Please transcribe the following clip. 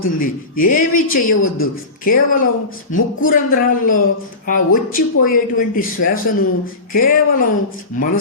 ఏమీ చేయవద్దు. కేవలం ముక్కు రంధ్రాల్లో ఆ వచ్చిపోయేటువంటి శ్వాసను కేవలం.